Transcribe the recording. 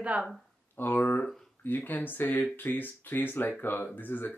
Or you can say trees like this is a.